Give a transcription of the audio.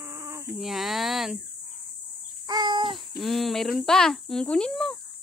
Yan. Mayroon pa. Kunin mo.